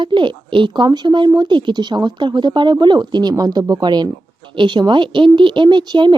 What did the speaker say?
থাকলে এই কম সময়ের মধ্যে কিছু সংস্কার হতে পারে বলেও তিনি মন্তব্য করেন। এ সময় এনডিএমএ চেয়ারম্যান।